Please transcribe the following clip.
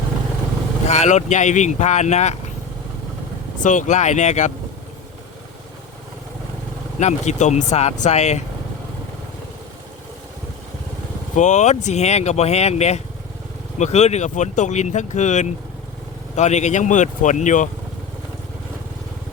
ถ้ารถใหญ่วิ่งผ่านนะ โชคร้ายแน่กับน้ำขี้ตมสาดใส่ ฝนสิแฮงก็บ่แฮงเด้ เมื่อคืนนี่ก็ฝนตกรินทั้งคืน ตอนนี้ก็ยังมืดฝนอยู่